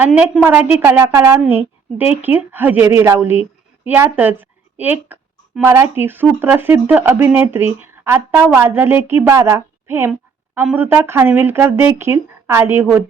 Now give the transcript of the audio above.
अनेक मराठी कलाकारांनी देखील हजेरी लावली. यातच एक मराठी सुप्रसिद्ध अभिनेत्री आता वाजले की 12 फेम अमृता खानविलकर देखील आली होती.